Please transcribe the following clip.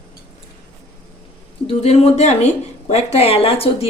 দুধের মধ্যে আমি কয়েকটা এলাচও দিয়ে।